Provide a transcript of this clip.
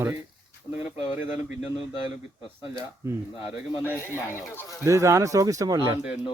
ഒന്നിങ്ങനെ ഫ്ലവർ ചെയ്താലും പിന്നെ ഒന്നും ഇതായാലും പ്രശ്നമില്ല. ഒന്ന് ആരോഗ്യം വന്നാൽ മാങ്ങാവും. ഇത് സാധനം സ്റ്റോക്ക് ഇഷ്ടം പോലെ. ഉണ്ട്.